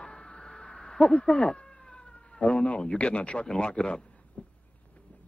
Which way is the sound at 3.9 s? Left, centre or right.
Centre.